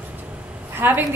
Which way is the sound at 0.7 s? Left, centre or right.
Right.